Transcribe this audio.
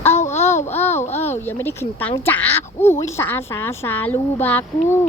เอาเอาเอาเอายังไม่ได้ขึ้นตังจ๋าอุ้ยสาสาสาลูบากู